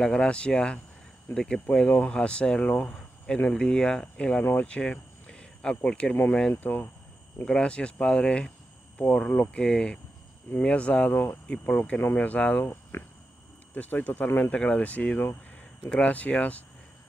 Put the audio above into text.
La gracia de que puedo hacerlo en el día, en la noche, a cualquier momento. Gracias, Padre, por lo que me has dado y por lo que no me has dado. Te estoy totalmente agradecido. Gracias.